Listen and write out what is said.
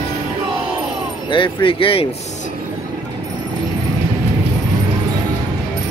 Hey, free games.